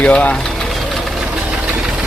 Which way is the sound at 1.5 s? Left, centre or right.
Centre.